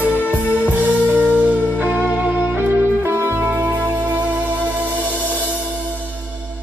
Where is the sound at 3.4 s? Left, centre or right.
Right.